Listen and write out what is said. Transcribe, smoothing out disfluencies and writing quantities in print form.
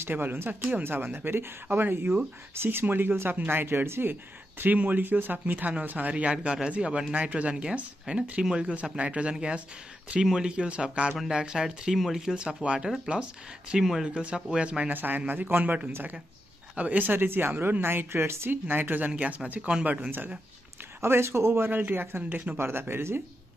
Stable हुन्छ। के हुन्छ भन्दाखेरि अब यो 6 molecules of nitrate चाहिँ 3 मोलिक्युल्स अफ मिथानोलसँग रियाक्ट गरेर चाहिँ अब नाइट्रोजन ग्यास, होइन, 3 molecules of nitrogen gas, 3 molecules of carbon dioxide, 3 molecules of water plus 3 molecules of OH- आयनमा चाहिँ कन्भर्ट हुन्छ क्या। अब यसरी चाहिँ हाम्रो नाइट्रेट्स चाहिँ नाइट्रोजन ग्यासमा चाहिँ कन्भर्ट हुन्छ क्या। अब यसको ओभरअल रियाक्सन लेख्नु पर्दाखेरि चाहिँ।